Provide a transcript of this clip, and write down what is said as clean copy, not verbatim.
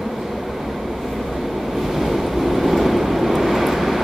(no speech)